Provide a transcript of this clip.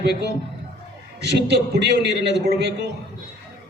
ಬೇಕು, ಶುದ್ಧ ಕುಡಿಯುವ ನೀರನ್ನು ಕೊಡಬೇಕು.